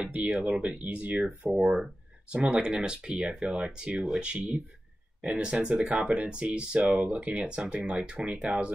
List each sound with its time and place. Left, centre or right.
0.0 s speech: right
1.6 s speech: centre